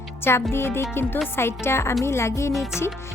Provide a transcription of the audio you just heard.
চাপ দিয়ে দিয়ে কিন্তু সাইডটা আমি লাগিয়ে নিচ্ছি।